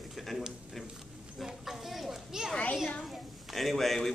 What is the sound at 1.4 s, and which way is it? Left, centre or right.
Children playing, centre.